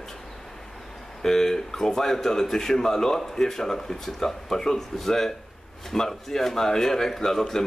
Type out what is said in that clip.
קרובה יותר ל-90 מעלות, אי אפשר להקפיץ איתה. פשוט זה מרתיע מהירק לעלות למעלה.